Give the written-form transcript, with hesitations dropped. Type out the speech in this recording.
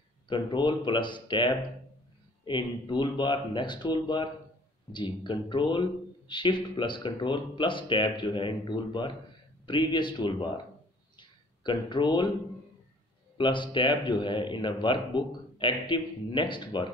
Control plus tab in tool bar next tool bar ji. Control shift plus control plus tab जो है in tool bar previous tool bar. Control plus tab जो है in a workbook active next work.